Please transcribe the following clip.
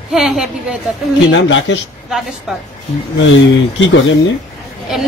হ্যাঁ হ্যাঁ, বিবাহিত। কি নাম? রাকেশ? রাকেশ পাল। কি করে এমনি? এমনি।